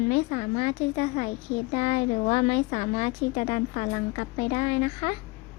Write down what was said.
ไม่สามารถที่จะใส่เคสได้ หรือว่าไม่สามารถที่จะดันฝาหลังกลับไปได้นะคะ